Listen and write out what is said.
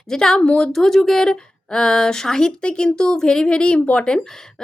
যেটা মধ্যযুগের সাহিত্যে কিন্তু very very important.